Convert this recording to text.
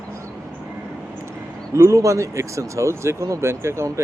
Lulu money exchange house, যে কোনো bank অ্যাকাউন্টে।